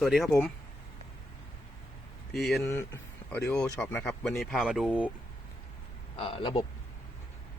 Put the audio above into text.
สวัสดีครับผม PN Audio Shop นะครับ วันนี้พามาดู ระบบ